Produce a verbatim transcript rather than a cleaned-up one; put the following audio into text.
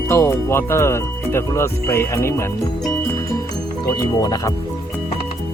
Auto Water Intercooler Spray อันนี้เหมือน ตัว Evo นะครับ